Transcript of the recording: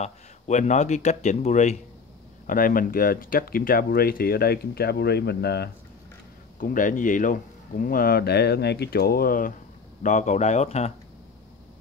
Quên nói cái cách chỉnh bugi. Ở đây mình cách kiểm tra bugi thì ở đây kiểm tra bugi mình cũng để như vậy luôn, cũng để ở ngay cái chỗ đo cầu diode ha.